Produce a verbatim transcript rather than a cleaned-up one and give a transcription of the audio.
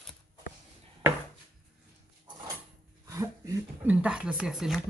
من تحت لسي حسين.